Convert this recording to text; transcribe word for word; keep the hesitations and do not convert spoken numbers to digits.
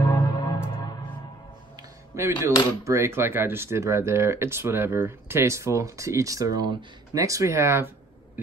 Maybe do a little break like I just did right there. It's whatever. Tasteful, to each their own. Next we have